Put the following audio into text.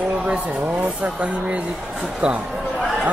神戸線大阪姫路区間。